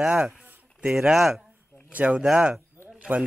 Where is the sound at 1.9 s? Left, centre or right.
Right.